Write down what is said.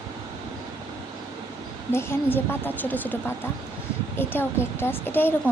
দেখেন যে পাতা, ছোট ছোট পাতা, এটাও ক্যাকটাস। এটা এরকম।